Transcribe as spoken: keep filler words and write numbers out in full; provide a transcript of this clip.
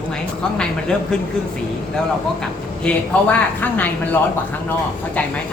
รู้ไหมข้างในมันเริ่มขึ้นครึ่งสีแล้วเราก็กลับเหตุเพราะว่าข้างในมันร้อนกว่าข้างนอกเข้าใจไหม?